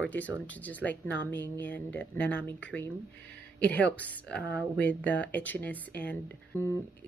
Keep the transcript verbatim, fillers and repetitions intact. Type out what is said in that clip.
Cortisone, just like numbing and the numbing cream. It helps uh, with the itchiness and.